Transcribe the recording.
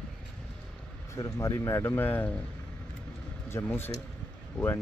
फिर हमारी मैडम है जम्मू से, वो।